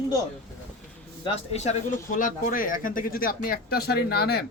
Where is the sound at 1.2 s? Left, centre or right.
Left.